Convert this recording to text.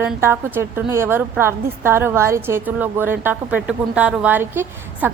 గోరింటాకు చెట్టును ఎవరు ప్రార్థిస్తారో వారి చేతుల్లో గోరింటాకు పెట్టుకుంటారు. వారికి.